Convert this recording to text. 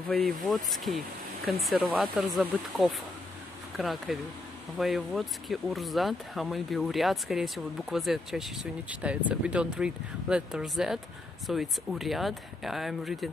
Воеводский консерватор забытков в Кракове. Воеводский урзат, а maybe уряд, скорее всего, буква Z чаще всего не читается. We don't read letter Z, so it's уряд. I'm reading.